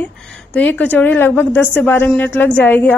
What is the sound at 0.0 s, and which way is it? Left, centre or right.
A woman's voice, centre.